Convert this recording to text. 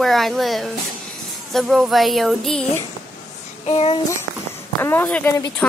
Where I live, the Rovaiodi, and I'm also going to be talking.